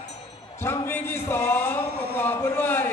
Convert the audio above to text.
ช่องวิ่งที่ 2 ประกอบไปด้วย